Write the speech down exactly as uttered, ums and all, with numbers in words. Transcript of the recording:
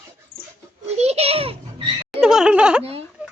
পারো না।